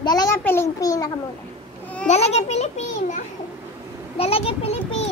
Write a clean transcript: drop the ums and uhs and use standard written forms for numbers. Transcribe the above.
Dalaga Pilipina ka muna. Dalaga Pilipina. Dalaga Pilipina.